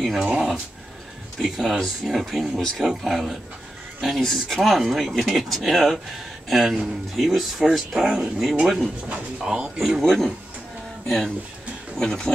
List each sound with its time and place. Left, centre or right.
0.0 s speech: centre
1.4 s speech: centre
10.0 s speech: centre